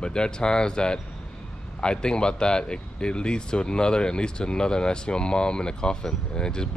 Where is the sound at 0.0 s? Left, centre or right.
Left.